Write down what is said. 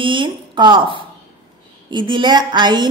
ഖാഫ്. ഇതിലെ ഐൻ.